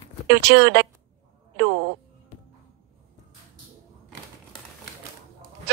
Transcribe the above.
Chưa đầy đủ.